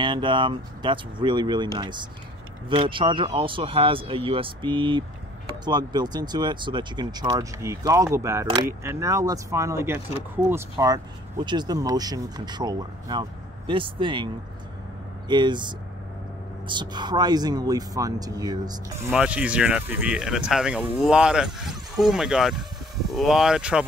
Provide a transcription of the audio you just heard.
And that's really, really nice. The charger also has a USB plug built into it so that you can charge the goggle battery. And now let's finally get to the coolest part, which is the motion controller. Now, this thing is surprisingly fun to use. Much easier in FPV, and it's having a lot of, oh my God, a lot of trouble.